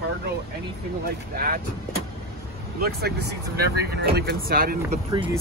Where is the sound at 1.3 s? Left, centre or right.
Right.